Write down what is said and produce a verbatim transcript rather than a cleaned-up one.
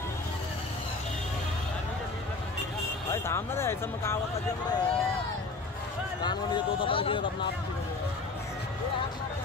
भाई थाम ना रे, ऐसा में कहा हुआ रे कान में दो थप्पड़ गिरे तो अपना आप ठीक हो जाएगा।